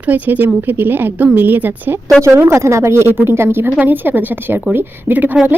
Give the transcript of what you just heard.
হয়েছে যে মুখে দিলে একদম মিলিয়ে যাচ্ছে। তো চলুন কথা না বাড়িয়ে এই পুডিংটা আমি কিভাবে বানিয়েছি আপনাদের সাথে শেয়ার করি। ভিডিওটি ভালো লাগলে